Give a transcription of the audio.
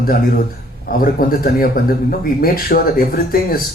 வந்து அனிருத் அவருக்கு வந்து தனியாக வந்து இன்னும் we made sure that everything is.